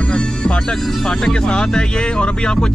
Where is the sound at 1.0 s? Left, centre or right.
Centre.